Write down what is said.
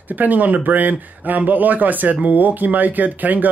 Depending on the brand. But like I said, Milwaukee make it, Kango